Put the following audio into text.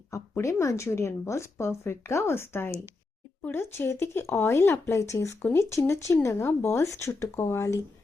అప్పుడే Manchurian balls పర్ఫెక్ట్గా వస్తాయి. ఇప్పుడు చేతికి ఆయిల్ అప్లై చేసుకుని చిన్న చిన్నగా బాల్స్ చుట్టుకోవాలి.